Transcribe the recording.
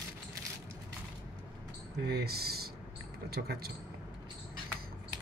Wis, kacok-kacok.